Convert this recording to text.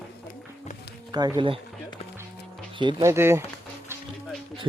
काय केलंय? शेत नाही ते.